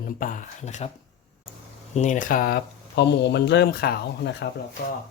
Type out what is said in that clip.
น้ำปลานะครับ นี่นะครับ พอหมูมันเริ่มขาวนะครับเราก็